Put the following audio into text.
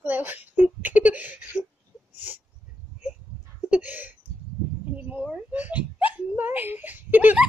Glue. Any more? Bye.